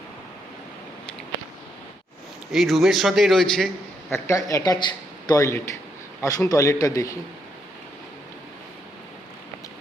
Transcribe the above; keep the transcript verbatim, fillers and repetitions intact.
এই রুমের সাথেই রয়েছে একটা অ্যাটাচ টয়লেট। আসুন টয়লেটটা দেখি।